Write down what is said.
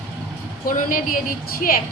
ফোড়নে দিয়ে দিচ্ছি 1।